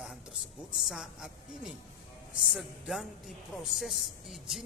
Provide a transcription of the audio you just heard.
Lahan tersebut saat ini sedang diproses izin.